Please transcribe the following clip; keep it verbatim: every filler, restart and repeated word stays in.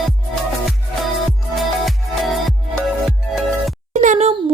ನಾನು.